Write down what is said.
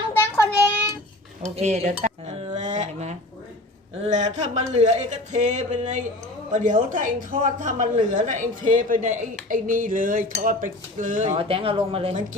แตงคนเอง โอเค เดี๋ยวตั้ง นั่นแหละ เห็นไหม แหละถ้ามันเหลือเองก็เทไปในประเดี๋ยวถ้าเองทอดถ้ามันเหลือนะเองเทไปในไอ้นี่เลย ทอดไปเลย อ๋อแตงเอาลงมาเลย มัน